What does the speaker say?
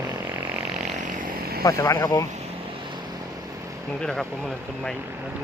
พรสวรรค์ครับผม มึงด้วยนะครับผมต้นไม้